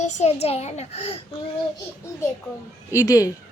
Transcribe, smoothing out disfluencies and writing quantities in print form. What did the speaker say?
এসে যায় না, ঈদে কম। ঈদে।